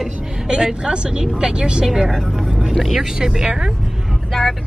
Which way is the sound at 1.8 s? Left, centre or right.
Centre.